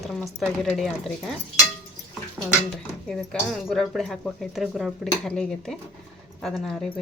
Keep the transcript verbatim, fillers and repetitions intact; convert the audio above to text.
ಮಸ್ತಾಗಿ ready ಆತ್ರಿ ಈಗ. ಹೌದನ್ರಿ, ಇದಕ್ಕೆ ಗುರಾಳ್ ಪುಡಿ ಹಾಕ್ಬೇಕೈತ್ರಿ. ಗುರಾಳ್ ಪುಡಿ ಖಾಲಿ ಆಗೈತಿ, ಅದನ್ನು ಅರಿಬೇಕು.